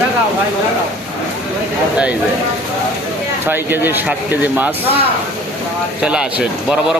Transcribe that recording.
এই যে 6 KG 7 KG মাছ চলে আসেন, বড় বড়।